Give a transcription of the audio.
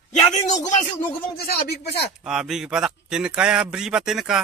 Iade nogipasa, nogipa ong·jasa, abigipasa. Abigipa dake nika ia, bri bate nika.